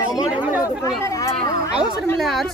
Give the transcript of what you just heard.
అవసరం లే.